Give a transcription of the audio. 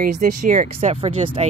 This year, except for just a